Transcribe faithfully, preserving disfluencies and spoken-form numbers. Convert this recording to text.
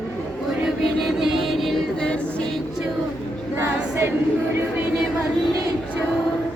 ഗുരുവിനെ നേരിൽ ദർശിച്ചു, ദാസൻ ഗുരുവിനെ വന്ദിച്ചു.